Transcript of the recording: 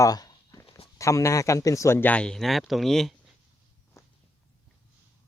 ทำนากันเป็นส่วนใหญ่นะครับตรงนี้